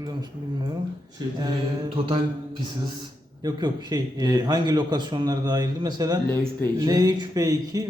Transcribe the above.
Biliyor musun bilmiyorum. Şey, total pieces. Yok yok, şey hangi lokasyonlar dahildi? Mesela L3P2. L3P2.